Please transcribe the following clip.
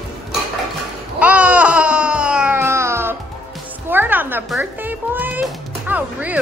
Oh! Scored on the birthday boy? How rude.